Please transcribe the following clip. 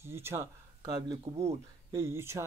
یہِ چھا قابلِ قبوٗل؟ ہے، یہِ چھا؟